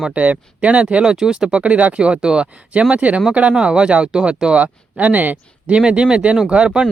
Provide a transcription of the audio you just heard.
માટે તેણે થેલો ચુસ્ત પકડી રાખ્યો હતો, જેમાંથી રમકડાનો અવાજ આવતો હતો અને ધીમે ધીમે તેનું ઘર પણ.